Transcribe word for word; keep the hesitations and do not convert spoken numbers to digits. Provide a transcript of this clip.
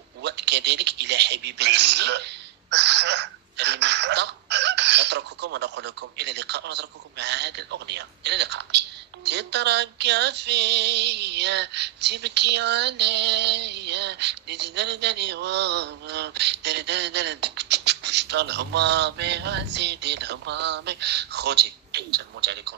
وكذلك إلى حبيبته ريميتا. نترككم ونقول لكم إلى اللقاء، ونترككم مع هذه الأغنية. إلى اللقاء. تتركى فيا تبكي عليا الهمامي سيدي الهمامي. خوتي تنموت عليكم.